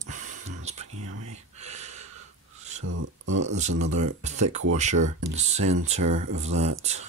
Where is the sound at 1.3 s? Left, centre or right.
Right.